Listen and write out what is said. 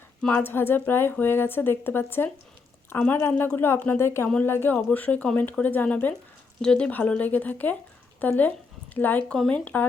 মাছ ভাজা প্রায় হয়ে গেছে, দেখতে পাচ্ছেন। আমার রান্নাগুলো আপনাদের কেমন লাগে অবশ্যই কমেন্ট করে জানাবেন। যদি ভালো লেগে থাকে তাহলে লাইক, কমেন্ট আর।